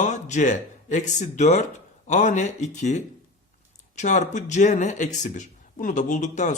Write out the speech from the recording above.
C eksi 4 A ne 2 çarpı C ne eksi 1. Bunu da bulduktan